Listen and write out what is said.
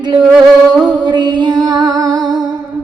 Gloria.